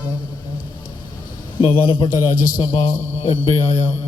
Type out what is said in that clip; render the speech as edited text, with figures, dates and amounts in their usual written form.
ബഹുമാനപ്പെട്ട രാജ്യസഭ MP ആയ.